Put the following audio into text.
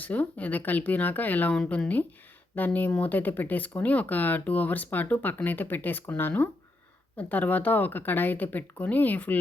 ఏదో కలిపినాక ఎలా ఉంటుంది. దాన్ని మూత అయితే పెట్టేసుకొని ఒక 2 అవర్స్ పాటు పక్కనైతే పెట్టేసుకున్నాను. తర్వాత ఒక కడాయి అయితే పెట్టుకొని ఫుల్.